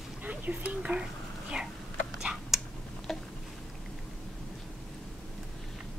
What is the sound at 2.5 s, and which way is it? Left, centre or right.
Tick-tock, centre.